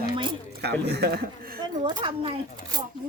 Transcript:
ไหม ครับ แล้วหนูทำไงบอกหนู